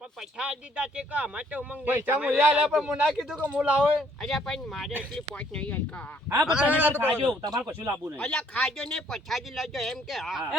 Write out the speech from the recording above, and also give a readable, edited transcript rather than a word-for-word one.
પણ પૈસા દીધા છે કે અમારે તો ઉમંગ નહીં. પૈસા હું આલ્યા પણ હું ના કીધું કે હું લાવો. અલ્યા પણ મારે એટલી પોચ નહીં હલકા. હા, પણ તમે તાર ખાજો, તમારે કશું લાવવું નહીં. અલ્યા ખાજો ને પછાજી લેજો એમ કે હા. હા.